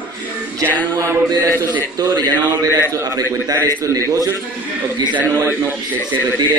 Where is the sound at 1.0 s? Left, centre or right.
Right.